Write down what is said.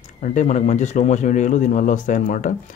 అంటే మనకు మంచి స్లో మోషన్ వీడియోలు దీనివల్ల వస్తాయన్నమాట.